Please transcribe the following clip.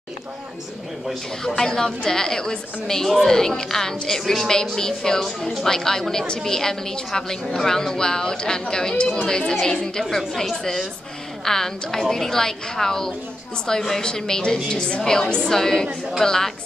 I loved it. It was amazing, and it really made me feel like I wanted to be Emily traveling around the world and going to all those amazing different places. And I really like how the slow motion made it just feel so relaxed.